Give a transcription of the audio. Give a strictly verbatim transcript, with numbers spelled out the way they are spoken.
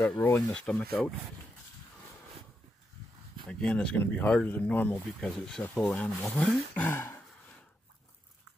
Start rolling the stomach out. Again, it's gonna be harder than normal because it's a full animal.